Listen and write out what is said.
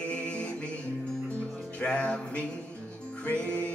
Baby, you drive me crazy.